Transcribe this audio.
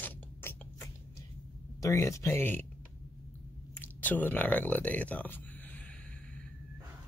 3 is paid. 2 is my regular days off.